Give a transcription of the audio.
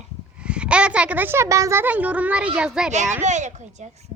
Evet arkadaşlar, ben zaten yorumlara yazarım. Yani böyle koyacaksın.